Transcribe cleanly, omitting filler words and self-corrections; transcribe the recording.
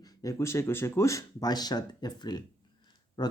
21 21 21, 22 7 April.